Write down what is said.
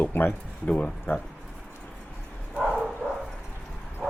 สุกไหมดูนะครับ